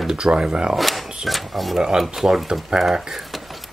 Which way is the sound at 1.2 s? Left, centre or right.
Centre.